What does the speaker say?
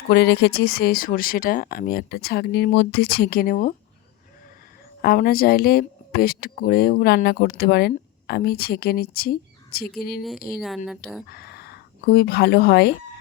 করে রেখেছি সেই সর্ষেটা আমি একটা ছাঁকনির মধ্যে ছেঁকে নেব। আপনারা চাইলে পেস্ট করেও রান্না করতে পারেন। আমি ছেঁকে নিচ্ছি। ছেঁকে নিলে এই রান্নাটা খুবই ভালো হয়।